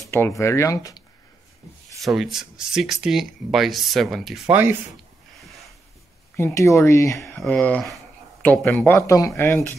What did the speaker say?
Tall variant, so it's 60 by 75. In theory, top and bottom, and